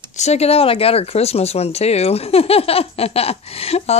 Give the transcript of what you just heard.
Check it out, I got her Christmas one too.